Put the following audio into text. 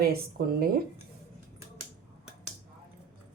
వేసుకోండి.